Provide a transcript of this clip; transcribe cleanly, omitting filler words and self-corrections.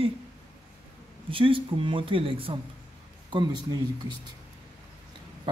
Juste pour montrer l'exemple, comme le Seigneur Jésus-Christ.